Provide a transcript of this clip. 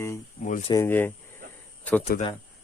বলছেন যে সত্যদা।